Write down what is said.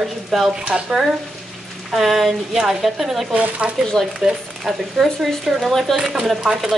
Bell pepper. And yeah, I get them in like a little package like this at the grocery store. Normally I feel like they come in a packet.